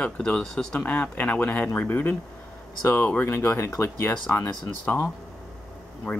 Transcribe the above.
Because it was a system app, and I went ahead and rebooted. So we're going to go ahead and click yes on this install. We're